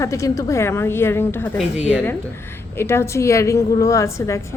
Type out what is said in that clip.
সাথে কিন্তু ভাই আমার ইয়াররিংটা হাতে এই যে দিয়ে দেন। ইয়াররিংটা। এটা হচ্ছে ইয়াররিং গুলো আছে দেখেন।